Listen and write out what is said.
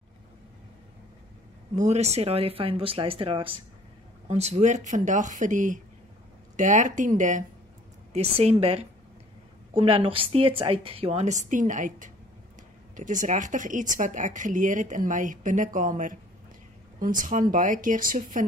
Môre sê Radio Fynbos luisteraars. Ons woord vandag vir die 13de Desember kom dan nog steeds uit Johannes 10 uit. Dit is regtig iets wat ek geleer het in my binnekamer. Ons gaan baie keer so vinnig.